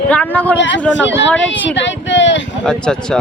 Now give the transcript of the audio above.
রান্নাঘরে ছিল না, ঘরে ছিল। আচ্ছা আচ্ছা।